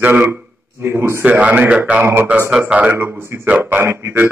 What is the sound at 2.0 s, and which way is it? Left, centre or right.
Speech, right.